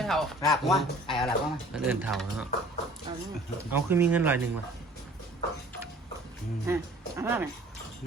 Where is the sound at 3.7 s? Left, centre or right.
Centre.